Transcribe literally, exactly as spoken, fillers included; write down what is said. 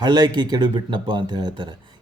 ಹಳ್ಳಕ್ಕಿ ಕೆಡವಿ ಬಿಟ್ನಪ್ಪ ಅಂತ ಹೇಳ್ತಾರೆ.